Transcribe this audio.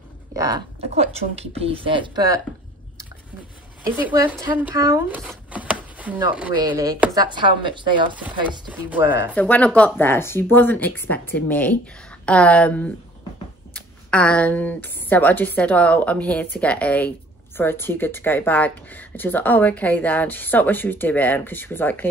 Yeah, they're quite chunky pieces, but is it worth £10? Not really, because that's how much they are supposed to be worth. So when I got there, she wasn't expecting me. And so I just said, oh, I'm here to get for a Too Good To Go bag. And she was like, oh, okay then. She stopped what she was doing because she was like cleaning.